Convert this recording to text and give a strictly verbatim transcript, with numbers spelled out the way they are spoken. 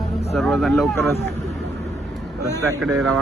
सर्वजण लवकरच रस्त्याकडे रवाना.